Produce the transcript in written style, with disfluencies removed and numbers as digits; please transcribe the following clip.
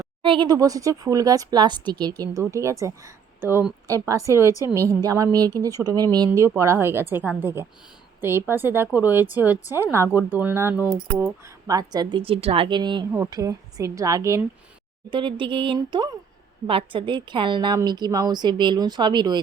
এখানে কিন্তু বসেছে ফুল গাছ প্লাস্টিকের কিন্তু, ঠিক আছে। তো এর পাশে রয়েছে মেহেন্দি, আমার মেয়ের কিন্তু ছোটো মেয়ের মেহেন্দিও পরা হয়ে গেছে এখান থেকে। তো এই পাশে দেখো রয়েছে হচ্ছে নাগরদোলনা, নৌকো, বাচ্চাদের যে ড্রাগনে ওঠে সেই ড্রাগন। ভেতরের দিকে কিন্তু বাচ্চাদের খেলনা, মিকি মাউসের বেলুন সবই রয়েছে।